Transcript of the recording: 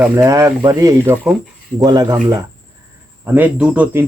গামলা, একবারই এইরকম গলা গামলা। আমি দুটো তিন।